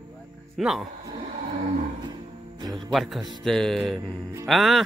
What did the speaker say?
No. De los huarcas de... Ah.